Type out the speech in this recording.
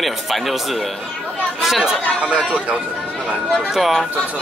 有点烦，就是了。现在他们在做调整，那个对啊。